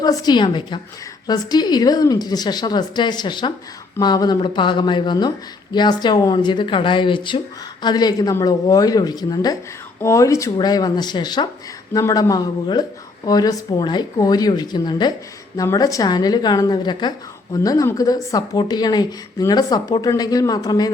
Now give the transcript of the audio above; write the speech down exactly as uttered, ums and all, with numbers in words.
Rest ചെയ്യാൻ വെക്കാം. Rest ഇരുപത് മിനിറ്റിന് ശേഷം, റെസ്റ്റായ ശേഷം മാവ് നമ്മുടെ പാകമായി വന്നു. Gas stove on ചെയ്ത് കടായി വെച്ചു. അതിലേക്ക് നമ്മൾ ഓയിൽ ഒഴിക്കുന്നുണ്ട്. ഓയിൽ ചൂടായി വന്ന ശേഷം നമ്മുടെ മാവുകൾ ഓരോ സ്പൂണായി കോരി ഒഴിക്കുന്നുണ്ട്. നമ്മുടെ ചാനൽ കാണുന്നവരൊക്കെ ഒന്ന് നമുക്കിത് സപ്പോർട്ട് ചെയ്യണേ. നിങ്ങളുടെ സപ്പോർട്ട് ഉണ്ടെങ്കിൽ മാത്രമേ.